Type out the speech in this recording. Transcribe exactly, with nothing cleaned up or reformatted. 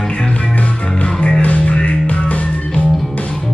Kiss me 'cause I don't be asleep, no.